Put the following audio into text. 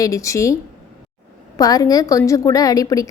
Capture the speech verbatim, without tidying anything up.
ஆயிடுச்சு. பாருங்கள், கொஞ்சம் கூட அடி பிடிக்க.